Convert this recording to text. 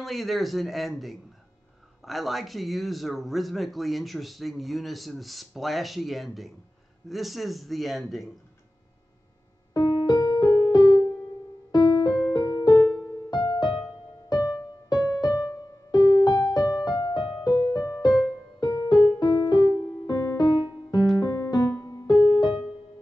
Finally, there's an ending. I like to use a rhythmically interesting unison splashy ending. This is the ending.